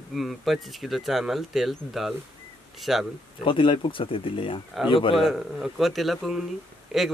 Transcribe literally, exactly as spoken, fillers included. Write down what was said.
पच्चिस किलो चामल, तेल, दाल, साबुन। कतिलाई पुग्छ त्यतिले यहाँ? अब कतिलाई पुग्ने? एक।